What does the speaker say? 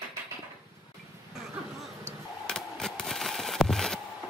(no speech)